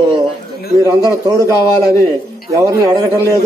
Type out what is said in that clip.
మీరందరూ తోడు కావాలని ఎవరిని అడగటం లేదు.